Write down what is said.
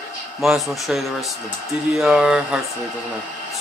Might as well show you the rest of the video. Hopefully it doesn't have